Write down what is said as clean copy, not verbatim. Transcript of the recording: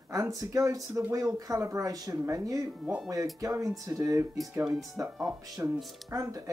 And to go to the wheel calibration menu, what we're going to do is go into the options and